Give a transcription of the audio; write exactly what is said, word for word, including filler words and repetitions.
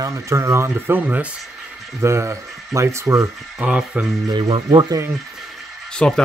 Down to turn it on to film this, the lights were off and they weren't working. Slept